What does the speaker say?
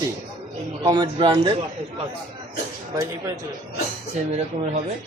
Comet ব্র্যান্ডের, same এরকমের হবে।